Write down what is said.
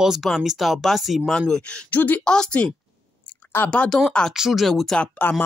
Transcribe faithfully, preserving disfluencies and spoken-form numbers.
Husband, Mister Obasi Emmanuel. Judy Austin abandoned her children with her, her.